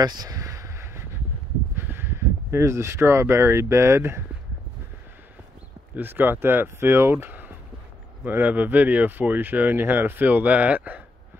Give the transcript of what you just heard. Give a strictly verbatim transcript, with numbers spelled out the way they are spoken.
Here's the strawberry bed. Just got that filled. Might have a video for you showing you how to fill that.